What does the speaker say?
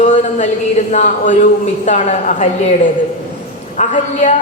പ്രചോദനം നൽകിയിരുന്ന ഒരു മിത്താണ് അഹല്യയുടേത്. അഹല്യ.